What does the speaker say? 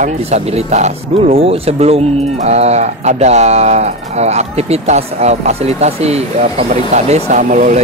Disabilitas. Dulu sebelum ada aktivitas fasilitasi pemerintah desa melalui